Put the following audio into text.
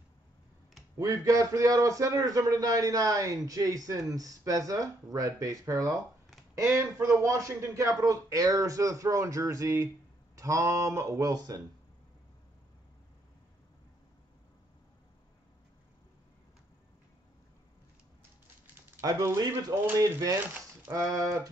We've got for the Ottawa Senators, number to 99, Jason Spezza, red base parallel. And for the Washington Capitals, heirs to the throne jersey, Tom Wilson. I believe it's only advanced to